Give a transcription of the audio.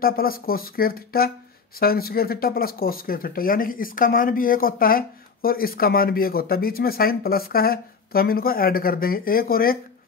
Plus cos square theta sine square theta plus cos square theta, यानी कि इसका मान भी एक होता है और इसका मान भी एक होता है, बीच में साइन प्लस का है तो हम इनको ऐड कर देंगे, एक और एक।